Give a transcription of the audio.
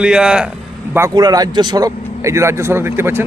পুরুলিয়া বাঁকুড়া রাজ্য সড়ক, এই যে রাজ্য সড়ক দেখতে পাচ্ছেন।